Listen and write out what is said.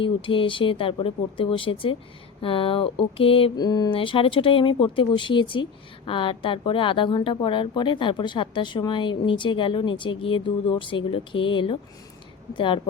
উঠে এসে তারপরে পড়তে বসেছে। ওকে 6:30টায় আমি পড়তে বসিয়েছি। আর তারপরে আধা ঘন্টা পড়ার পরে তারপরে 7টার সময় নিচে গেল, নিচে গিয়ে দুধ ওটস এগুলো খেয়ে এলো। তারপর।